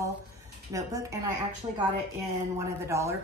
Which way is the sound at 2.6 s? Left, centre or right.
Centre.